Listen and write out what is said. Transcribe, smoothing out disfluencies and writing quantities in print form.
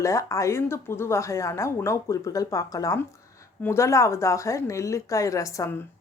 5 புது வகையான உணவு குறிப்புகள் பார்க்கலாம். முதலாவதாக நெல்லிக்காய் ரசம்.